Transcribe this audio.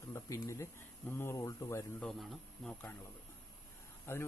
പിന്നിൽ 300 വോൾട്ട് വരുന്നുണ്ടോ എന്നാണ് നോക്കാനുള്ളത്. അതിന്.